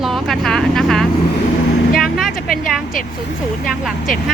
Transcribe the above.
ล้อกระทะนะคะ ยางน่าจะเป็นยาง 700 ยางหลัง